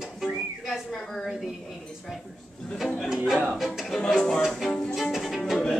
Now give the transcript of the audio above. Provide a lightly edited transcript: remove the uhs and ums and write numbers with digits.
You guys remember the 80s, right? Yeah. For the most part. A little bit.